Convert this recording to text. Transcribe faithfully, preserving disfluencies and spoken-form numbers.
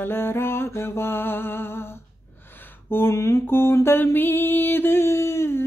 மலராகவா, உன் கூந்தல் மீது.